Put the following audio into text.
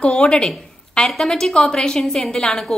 Coded in arithmetic operations എന്തിലാണ്?